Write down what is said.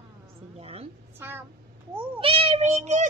9. 10. Very good.